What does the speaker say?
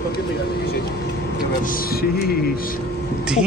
Sheesh.